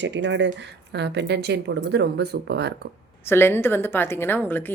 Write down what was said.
Chettinad pendant chain போடும்போது ரொம்ப சூப்பராக இருக்கும். ஸோ லென்த்து வந்து பார்த்திங்கன்னா உங்களுக்கு.